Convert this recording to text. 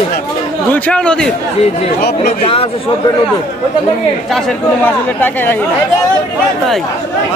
গুলশাও নদীর? জি জি, যা আছে সব নদীর। চাষের কোনো মাছ হলে টাকাই রাখি না। তাই।